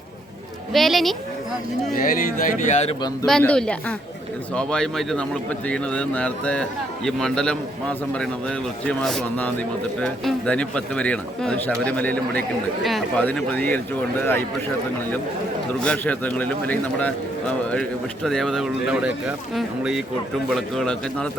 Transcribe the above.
വേലനി? വേല ഇതായിട്ട് യാതൊരു ബന്ധമില്ല. ബന്ധമില്ല. ആ. ഇത് സ്വാഭാവികമായിട്ട് നമ്മളിപ്പോൾ ചെയ്യുന്നത് നേരത്തെ ഈ മണ്ഡലം മാസം പറയുന്നത് വൃശ്ചിക മാസം 1-ാം തീയതി മുതലിട്ട് ധനു 10 വരെയാണ്. അത് ശബരിമലയിലും ഇവിടേക്കുണ്ട്. അപ്പോൾ അതിനെ പ്രതികരിച്ചുകൊണ്ട് അയ്യപ്പ ക്ഷേത്രങ്ങളിലും ദുർഗാക്ഷേത്രങ്ങളിലും അല്ലെങ്കിൽ നമ്മുടെ ഇഷ്ടദേവതകളുടെ അവിടെയൊക്കെ നമ്മൾ ഈ കൊട്ടും വിളക്കുകളൊക്കെ നടത്താം.